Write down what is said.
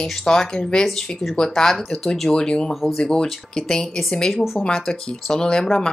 Estoque, às vezes fica esgotado. Eu tô de olho em uma Rose Gold que tem esse mesmo formato aqui. Só não lembro a marca.